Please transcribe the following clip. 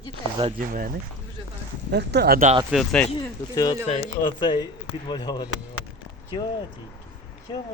Ззаді мене. Дуже гарно. А хто? А, да, це оцей підмальований. Тьотійки. Що?